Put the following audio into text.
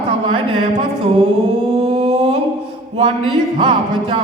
ถวายแด่พระสงฆ์ วันนี้ข้าพเจ้า